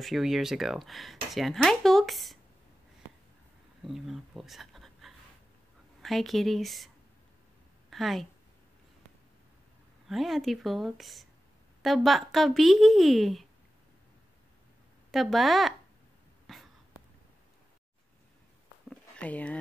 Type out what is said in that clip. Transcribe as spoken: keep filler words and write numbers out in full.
A few years ago. So, yan. Hi, folks! Yung mga pusa. Hi, kitties. Hi. Hi, Ate Folks. Taba ka, Bi. Taba. Ayan.